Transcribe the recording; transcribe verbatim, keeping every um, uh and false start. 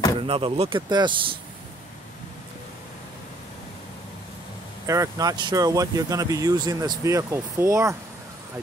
Get another look at this. Eric, not sure what you're gonna be using this vehicle for. I